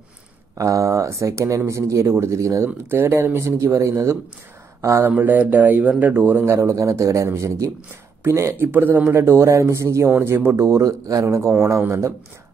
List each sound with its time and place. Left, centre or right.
0.6 s speech: right
2.6 s speech: right
5.0 s speech: right
6.5 s speech: right
10.0 s speech: right
10.5 s speech: right
11.2 s speech: right